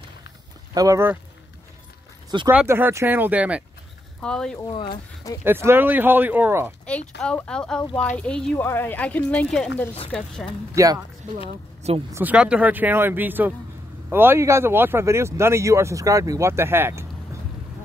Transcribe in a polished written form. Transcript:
However, subscribe to her channel, damn it. Holly Aura. It's literally Holly Aura. Hollyaura. I can link it in the description box below. So subscribe to her channel and be so. A lot of you guys that watch my videos, none of you are subscribed to me. What the heck?